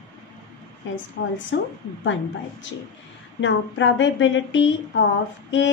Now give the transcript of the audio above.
is also 1 by 3. Now probability of A